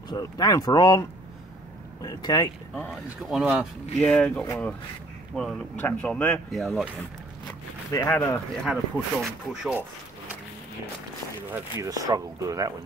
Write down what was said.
So down for on. Okay. Oh, he's got one of our. Yeah, got one of the little taps on there. Yeah, I like them. It had a push on, push off. You'd have struggled doing that when.